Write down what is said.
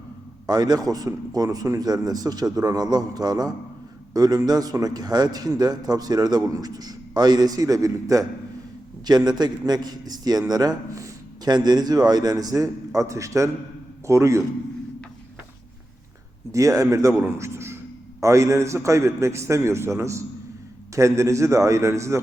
Aile konusunun üzerinde sıkça duran Allahu Teala ölümden sonraki hayat için de tavsiyelerde bulunmuştur. Ailesiyle birlikte cennete gitmek isteyenlere kendinizi ve ailenizi ateşten koruyun diye emirde bulunmuştur. Ailenizi kaybetmek istemiyorsanız kendinizi de ailenizi de